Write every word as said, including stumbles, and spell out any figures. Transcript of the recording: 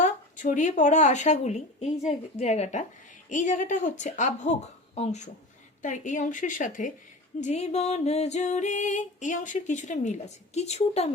ছড়িয়ে পড়া আশাগুলি, এই জায়গাটা এই জায়গাটা হচ্ছে আভোগ অংশ, তাই এই অংশের সাথে জীবন জুড়ে এই অংশের কিছুটা মিল আছে, কিছুটা।